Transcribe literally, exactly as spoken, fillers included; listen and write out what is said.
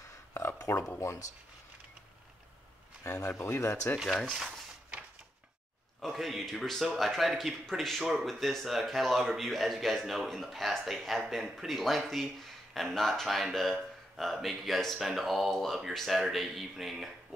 uh, portable ones. And I believe that's it, guys. Okay, YouTubers, so I tried to keep it pretty short with this uh, catalog review. As you guys know, in the past they have been pretty lengthy. I'm not trying to uh, make you guys spend all of your Saturday evening.